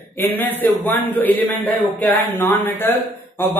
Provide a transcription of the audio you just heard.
इनमें से 1 जो एलिमेंट है वो क्या है, नॉन मेटल, और।